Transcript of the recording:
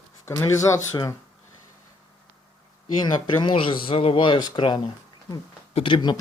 В каналізацію і напряму ж заливаю з крану. Потрібно.